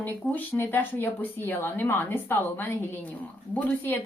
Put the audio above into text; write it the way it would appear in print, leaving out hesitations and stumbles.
Не кущ, не те, що я посіяла. Нема, не стало в мене геленіума. Буду сіяти.